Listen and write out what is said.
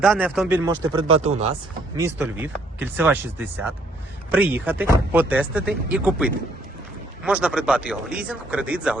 Даний автомобіль можете придбати у нас, місто Львів, Кільцева 60. Приїхати, потестити і купити. Можна придбати його в лізинг, в кредит за.